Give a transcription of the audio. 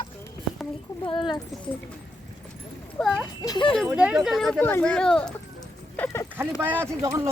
আমাকে খুব ভালো লাগতেছে। সুন্দর করে বললো। খালি পায়ে আছি যখন।